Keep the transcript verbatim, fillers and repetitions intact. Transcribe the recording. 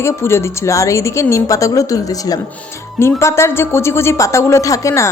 পুজো দিচ্ছিল, আর এইদিকে নিম পাতাগুলো তুলতেছিলাম। নিম পাতার যে কচি কচি পাতাগুলো থাকে না।